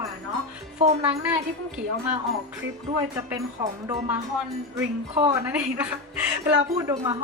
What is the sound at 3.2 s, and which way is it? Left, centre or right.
A woman's voice, centre.